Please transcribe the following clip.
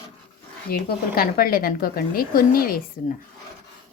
జీడిపప్పులు కనపడలేదు అనుకోకండి, కొన్ని వేస్తున్నా.